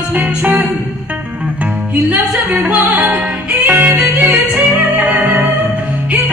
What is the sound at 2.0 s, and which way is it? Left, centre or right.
Music, right.